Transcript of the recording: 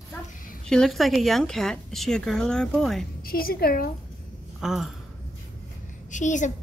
She looks like a young cat. Is she a girl or a boy? She's a girl. Ah. She's a